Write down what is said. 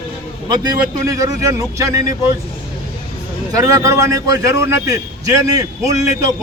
બધી વસ્તુની જરૂર છે. નુકસાનીની કોઈ સર્વે કરવાની કોઈ જરૂર નથી. જેની ફૂલની તો.